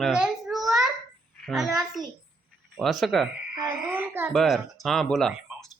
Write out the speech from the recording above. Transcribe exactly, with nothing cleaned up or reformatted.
हा. लेन्स रुवर आणि असली. असं का? हा, दोन कर. बर, हां, बोला.